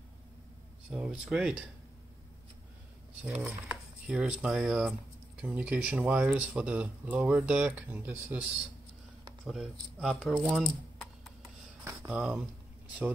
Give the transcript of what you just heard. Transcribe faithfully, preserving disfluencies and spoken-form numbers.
So it's great. So here's my uh, communication wires for the lower deck, and this is for the upper one. Um, so.